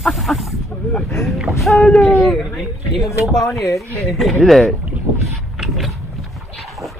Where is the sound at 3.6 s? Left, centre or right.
Left.